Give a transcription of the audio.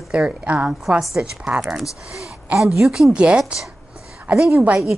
Their cross stitch patterns. And you can get, I think you can buy each.